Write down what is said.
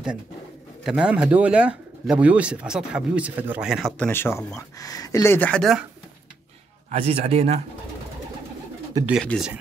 تمام، هدول لابو يوسف، على سطح أبو يوسف هدول راح ينحطن ان شاء الله، الا إذا حدا عزيز علينا بده يحجزهن.